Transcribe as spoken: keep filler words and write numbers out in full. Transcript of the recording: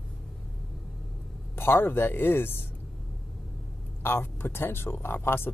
Part of that is our potential, our possibility.